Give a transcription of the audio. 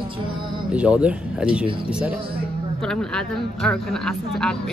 Did you order? Did you decide it? But I'm gonna add them, or I'm gonna ask them to add.